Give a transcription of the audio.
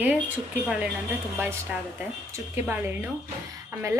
ಚುಕ್ಕಿ ಬಾಳೆಹಣ್ಣು ಅಂದರೆ ತುಂಬ ಇಷ್ಟ ಆಗುತ್ತೆ. ಚುಕ್ಕಿ ಬಾಳೆಹಣ್ಣು ಆಮೇಲೆ.